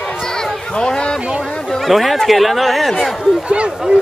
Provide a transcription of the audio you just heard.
No hand, no hand. No hands, Kayla, no hands.